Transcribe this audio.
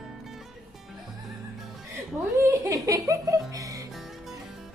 Boleh.